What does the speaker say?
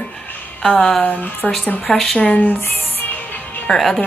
First impressions or other